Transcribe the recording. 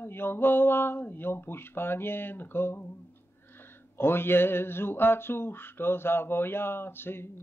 Wołają, puść panienko. O Jezu, a cóż to za wojacy?